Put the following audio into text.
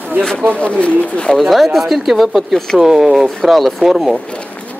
Є закон про міліцію. А ви знаєте, скільки випадків, що вкрали форму?